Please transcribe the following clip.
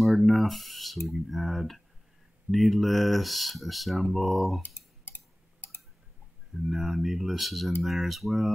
Smart enough, so we can add needless, assemble, and now needless is in there as well.